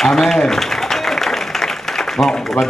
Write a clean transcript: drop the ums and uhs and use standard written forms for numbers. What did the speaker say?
Amen. Bon, on va.